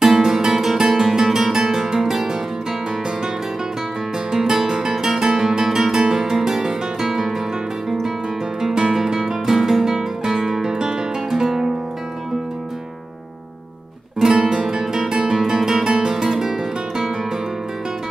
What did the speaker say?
(no speech)